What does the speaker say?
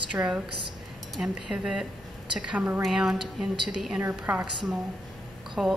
Strokes and pivot to come around into the interproximal